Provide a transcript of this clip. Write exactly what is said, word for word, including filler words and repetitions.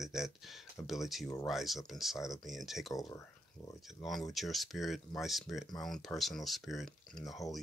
That that ability will rise up inside of me and take over, Lord, along with your spirit, my spirit, my own personal spirit, and the Holy